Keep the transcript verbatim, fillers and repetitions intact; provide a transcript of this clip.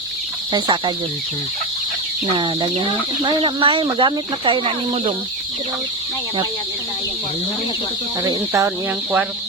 Kay sa ka jud. Na daghan may may magamit na kay na nimo dong. Ari in taon iyang kwarto.